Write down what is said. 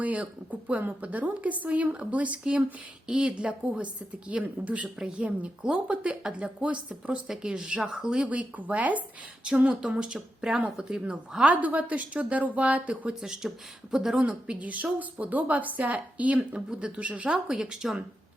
Ми купуємо подарунки своїм близьким, і для когось це такі дуже приємні клопоти, а для когось це просто якийсь жахливий квест. Чому? Тому що прямо потрібно вгадувати, що дарувати, хочеться, щоб подарунок підійшов, сподобався, і буде дуже жалко, якщо